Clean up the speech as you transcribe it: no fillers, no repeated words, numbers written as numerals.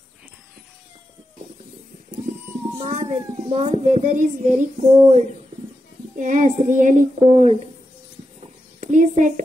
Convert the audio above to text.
Mom, weather is very cold. Yes, really cold. Please set.